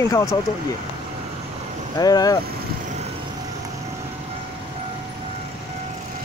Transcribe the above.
看我操作耶！来了来了。